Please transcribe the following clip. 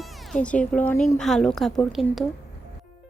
এই যেগুলো অনেক ভালো কাপড় কিন্তু।